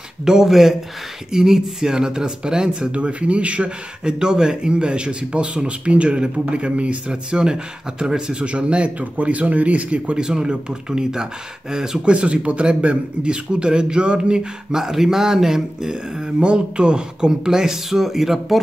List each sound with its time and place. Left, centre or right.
0.2 s speech: centre
2.9 s speech: right
4.0 s a man's voice: right
7.1 s speech: right
8.5 s a man's voice: right
9.0 s speech: right
9.9 s speech: right
12.0 s a man's voice: right
14.8 s speech: centre
16.3 s a man's voice: right
17.5 s speech: centre